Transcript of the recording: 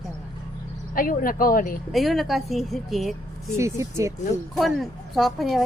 อายุนะก็ดิ อายุแล้วก็47 47 ปี คนสอบพยา